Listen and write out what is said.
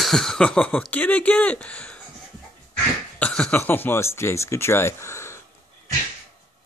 Get it, get it. Almost, Jace. Good try.